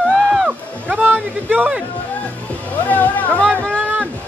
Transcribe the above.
Come on, you can do it! Come on, Manan!